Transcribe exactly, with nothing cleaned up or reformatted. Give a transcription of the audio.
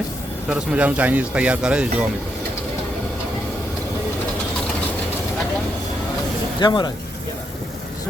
સરસ મજાનું ચાઇનીઝ તૈયાર કરે છે, જોવા મિત્રો. જય મહારાજ. શું?